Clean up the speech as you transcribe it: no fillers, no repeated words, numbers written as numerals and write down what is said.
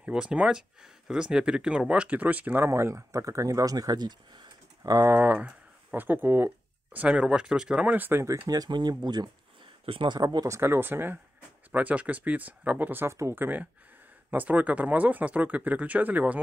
Его снимать. Соответственно, я перекину рубашки и тросики нормально, так как они должны ходить. Поскольку сами рубашки и тросики в нормальном состоянии, то их менять мы не будем. То есть у нас работа с колесами, с протяжкой спиц, работа со втулками, настройка тормозов, настройка переключателей, возможно.